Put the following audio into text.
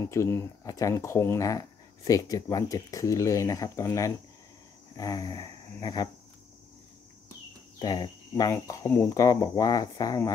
จุนอาจารย์คงนะเสก7 วัน 7 คืนเลยนะครับ ตอนนั้น นะครับ แต่บางข้อมูลก็บอกว่าสร้างมา